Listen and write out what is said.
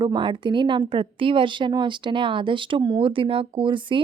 ಮಾಡ್ತೀನಿ. ನಾನು ಪ್ರತಿ ವರ್ಷವೂ ಅಷ್ಟೇ ಆದಷ್ಟು 3 ದಿನ ಕೂರಿಸಿ.